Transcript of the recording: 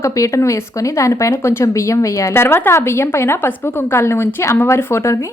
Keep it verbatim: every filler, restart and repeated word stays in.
ఒక పీటను వేసుకొని దానిపైన కొంచెం బియ్యం వేయాలి. తర్వాత ఆ బియ్యం పైన పసుపు కుంకాలను ఉంచి అమ్మవారి ఫోటోని.